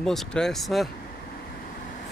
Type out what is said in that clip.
Mostra essa.